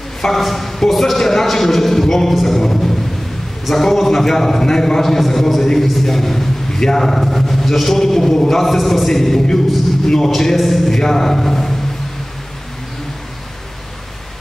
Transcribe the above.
Факт. По същия начин важат и духовните закони. Законът на вярата, най-важният закон за един християнин. Вяра. Защото по благодат сте спасени, по милост, но чрез вяра.